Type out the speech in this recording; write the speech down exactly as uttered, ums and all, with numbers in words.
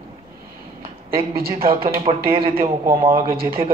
એક બીજી ધાતુની પટ્ટી એ રીતે મૂકવામાં આવે કે જેથી.